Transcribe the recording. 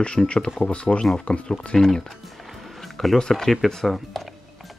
Больше ничего такого сложного в конструкции нет. Колеса крепятся.